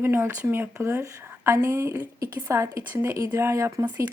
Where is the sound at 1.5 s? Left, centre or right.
Right.